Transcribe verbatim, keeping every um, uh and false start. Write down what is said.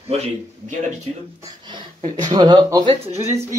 Moi j'ai bien l'habitude. Voilà, en fait, je vous explique.